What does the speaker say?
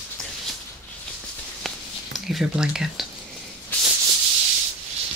Give your blanket.